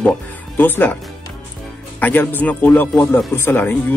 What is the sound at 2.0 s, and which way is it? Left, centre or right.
Speech, left.